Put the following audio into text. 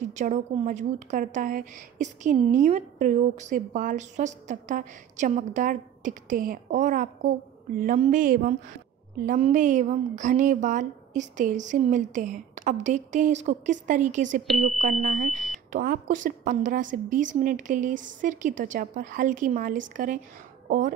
जड़ों को मजबूत करता है। इसके नियमित प्रयोग से बाल स्वस्थ तथा चमकदार दिखते हैं और आपको लंबे एवं घने बाल इस तेल से मिलते हैं। तो अब देखते हैं इसको किस तरीके से प्रयोग करना है। तो आपको सिर्फ 15 से 20 मिनट के लिए सिर की त्वचा पर हल्की मालिश करें और।